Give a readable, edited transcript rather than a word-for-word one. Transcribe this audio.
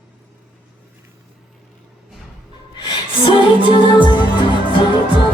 Sway to the left, sway to